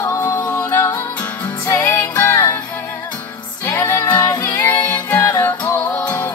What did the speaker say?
Hold on, take my hand, standing right here, you gotta hold.